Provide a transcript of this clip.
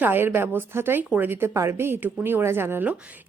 চায়ের ব্যবস্থাটাই করে দিতে পারবে, এইটুকুনি ওরা জানালো।